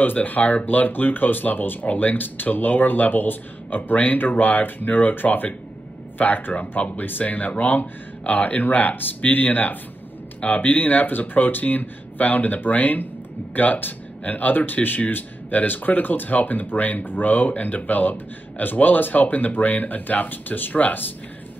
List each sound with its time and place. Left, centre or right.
0.0 s speech: left